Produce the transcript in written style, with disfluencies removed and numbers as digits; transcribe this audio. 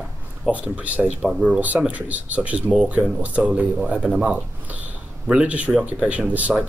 Often presaged by rural cemeteries, such as Morcan or Tholi or Eben Emael. Religious reoccupation of this site